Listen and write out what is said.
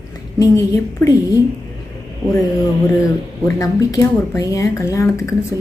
நீங்கள் எப்படி ஒரு ஒரு ஒரு நம்பிக்கையாக ஒரு பையன் கல்யாணத்துக்குன்னு சொல்லி.